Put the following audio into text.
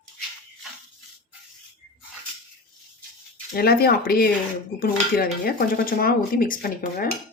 எல்லாத்தையும் அப்படியே குப்புன்னு ஊற்றிடாதீங்க, கொஞ்சம் கொஞ்சமாக ஊற்றி மிக்ஸ் பண்ணிக்கோங்க.